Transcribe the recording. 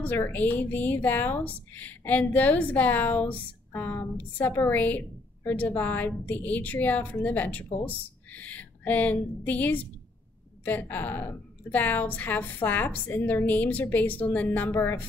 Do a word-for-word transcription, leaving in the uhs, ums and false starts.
Or A V valves, and those valves um, separate or divide the atria from the ventricles. And these uh, valves have flaps, and their names are based on the number of